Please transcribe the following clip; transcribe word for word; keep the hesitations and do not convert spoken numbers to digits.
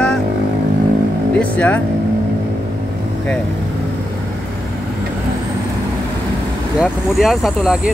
Dis ya. Oke. Ya, kemudian satu lagi.